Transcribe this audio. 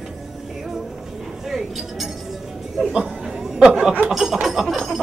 2, 3.